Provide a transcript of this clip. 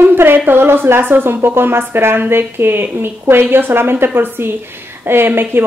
Compré todos los lazos un poco más grande que mi cuello, solamente por si me equivoco.